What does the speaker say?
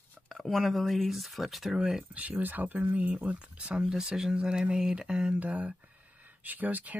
One of the ladies flipped through it. She was helping me with some decisions that I made, and she goes,